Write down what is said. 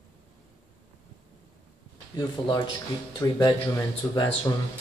Beautiful large 3 bedroom and 2 bathroom.